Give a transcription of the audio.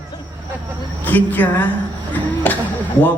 คินจ๋า ว่า